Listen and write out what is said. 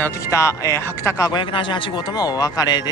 乗ってきた、白鷹578号ともお別れで。